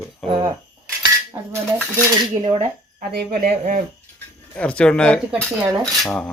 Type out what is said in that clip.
അതുപോലെ ഇത് 1 കിലോയുടെ അതേപോലെ ഇറച്ചി ഇറച്ചിക്കട്ടിയാണ്.